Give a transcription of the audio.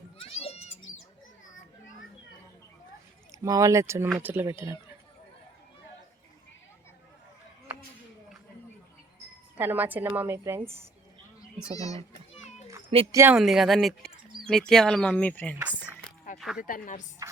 మా వాళ్ళు వచ్చండి ముచ్చట్లు పెట్టినప్పుడు. తను మా చిన్న మమ్మీ ఫ్రెండ్స్. సుకన్య నిత్య ఉంది కదా, నిత్య వాళ్ళ మమ్మీ ఫ్రెండ్స్. కాకపోతే తను నర్స్.